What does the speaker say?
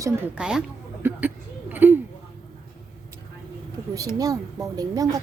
좀 볼까요? 이렇게 보시면 뭐 냉면.